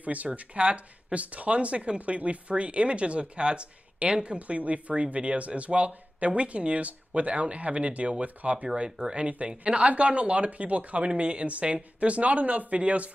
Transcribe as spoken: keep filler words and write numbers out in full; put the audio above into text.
If we search cat, there's tons of completely free images of cats and completely free videos as well that we can use without having to deal with copyright or anything. And I've gotten a lot of people coming to me and saying there's not enough videos.